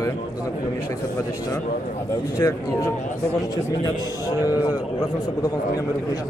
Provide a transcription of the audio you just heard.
Do Nokia Lumii 620. Widzicie, jak zauważycie, zmieniać razem z obudową zmieniamy również.